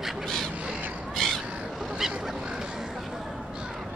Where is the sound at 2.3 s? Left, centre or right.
Centre.